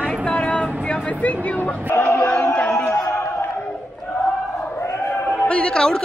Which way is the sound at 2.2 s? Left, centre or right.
Left.